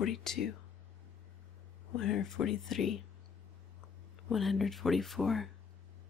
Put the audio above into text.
142, 143, 144.